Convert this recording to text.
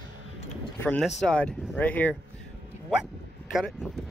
From this side right here, whack, cut it.